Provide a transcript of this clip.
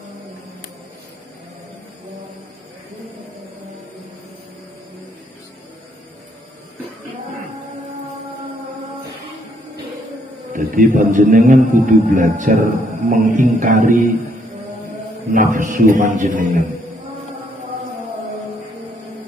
Jadi panjenengan kudu belajar mengingkari nafsu panjenengan.